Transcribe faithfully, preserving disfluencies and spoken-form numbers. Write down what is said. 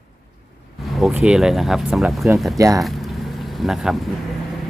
โอเคเลยนะครับสำหรับเครื่องตัดหญ้า นะครับ